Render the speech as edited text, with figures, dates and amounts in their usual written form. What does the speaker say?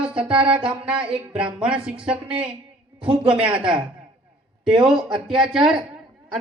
સતારા ગામના એક બ્રાહ્મણ શિક્ષકને ખૂબ ગમ્યા હતા. તેઓ અત્યાચાર.